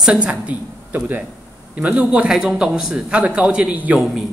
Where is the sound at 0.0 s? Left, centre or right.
Centre.